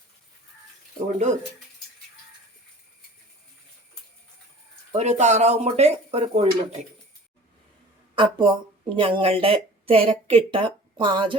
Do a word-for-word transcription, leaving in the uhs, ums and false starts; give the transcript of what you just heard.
അതുകൊണ്ട് ഒരു താറാവ് മുട്ടയും ഒരു കോഴിമുട്ടയും. അപ്പോൾ ഞങ്ങളുടെ തിരക്കിട്ട പാചക.